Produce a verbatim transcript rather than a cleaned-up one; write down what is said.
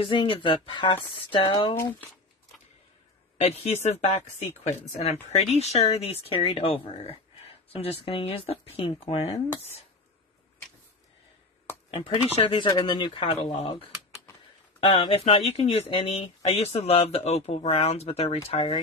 Using the pastel adhesive back sequins, and I'm pretty sure these carried over. So I'm just gonna use the pink ones. I'm pretty sure these are in the new catalog. Um, if not, you can use any. I used to love the opal browns, but they're retiring.